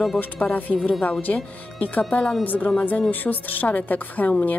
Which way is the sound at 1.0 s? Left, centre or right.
Left.